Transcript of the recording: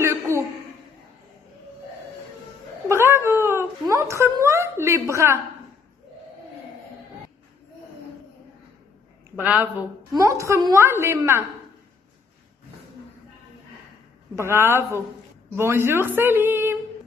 Le cou. Bravo. Montre-moi les bras. Bravo. Montre-moi les mains. Bravo. Bonjour Salim.